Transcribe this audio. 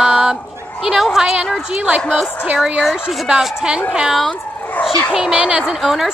You know, high energy like most terriers. She's about 10 pounds. She came in as an owner.